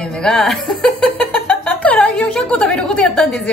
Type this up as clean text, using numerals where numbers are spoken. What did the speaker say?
夢が唐揚げを100個食べることやったんですよ。